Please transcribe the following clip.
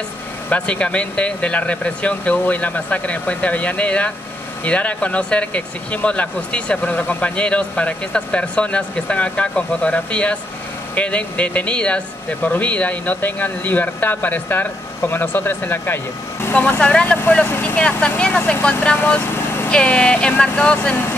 Básicamente de la represión que hubo en la masacre en el Puente Avellaneda y dar a conocer que exigimos la justicia por nuestros compañeros para que estas personas que están acá con fotografías queden detenidas de por vida y no tengan libertad para estar como nosotros en la calle. Como sabrán, los pueblos indígenas también nos encontramos enmarcados en